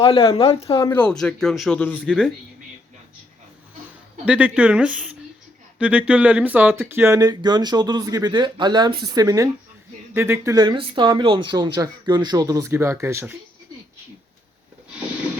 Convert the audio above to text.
Alarmlar tamir olacak görmüş olduğunuz gibi. Dedektörlerimiz artık yani görmüş olduğunuz gibi de alarm sisteminin dedektörlerimiz tamir olmuş olacak görmüş olduğunuz gibi arkadaşlar.